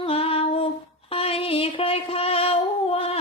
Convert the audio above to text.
เอาให้ใครเขาว่า